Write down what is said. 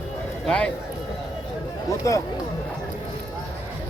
काय होतं?